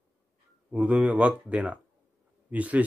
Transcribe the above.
उर्दू में वक्त देना। विश्लेषण।